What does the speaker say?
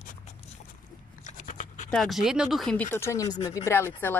Takže jednoduchým vytočením sme vybrali celé.